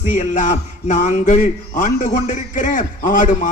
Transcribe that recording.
எல்லாம் நாங்கள் ஆண்டு கொண்டிருக்கிற ஆடு.